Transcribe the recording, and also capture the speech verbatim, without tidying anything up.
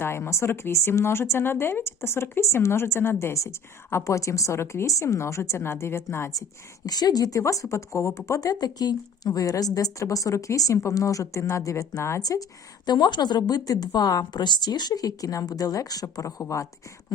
сорок вісім множиться на дев'ять та сорок вісім множиться на десять, а потім сорок вісім множиться на дев'ятнадцять. Якщо, діти, у вас випадково попаде такий вираз, де треба сорок вісім помножити на дев'ятнадцять, то можна зробити два простіших, які нам буде легше порахувати.